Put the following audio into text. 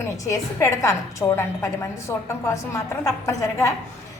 చేసి పెడతాను చూడండి. 10 మంది చూడటం కోసం మాత్రం తప్పనిసరిగా.